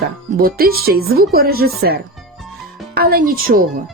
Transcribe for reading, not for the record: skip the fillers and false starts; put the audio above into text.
Бо ти ще й звукорежисер. Але нічого.